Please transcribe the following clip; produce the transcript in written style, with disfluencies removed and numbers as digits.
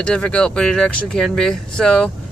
Difficult, but it actually can be. So.